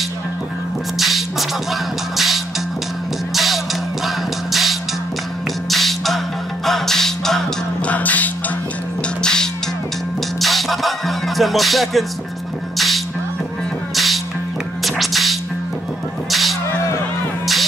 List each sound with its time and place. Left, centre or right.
0.9 s music: centre
7.8 s music: centre
9.2 s music: centre